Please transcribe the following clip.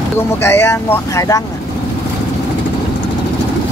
Có một cái ngọn hải đăng.